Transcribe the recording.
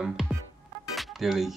Dilly.